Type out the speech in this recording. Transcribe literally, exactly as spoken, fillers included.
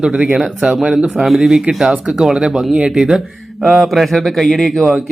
തുടരുകയാണ്. സൽമാൻ ഇന്ന് family week task ഒക്കെ വളരെ ഭംഗിയായിട്ട് ചെയ്ത് ആ, പ്രേക്ഷകരുടെ കയ്യടിയൊക്കെ വാങ്ങിക്കുന്നു.